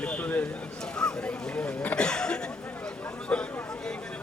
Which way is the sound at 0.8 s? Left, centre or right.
Centre.